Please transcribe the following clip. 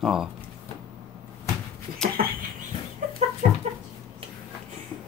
Aw.